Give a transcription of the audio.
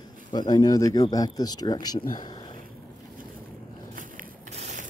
But I know they go back this direction.